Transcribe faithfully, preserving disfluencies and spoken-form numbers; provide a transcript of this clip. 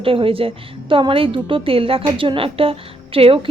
হয়ে যায়। তো আমার এই দুটো তেল রাখার জন্য একটা ট্রেও।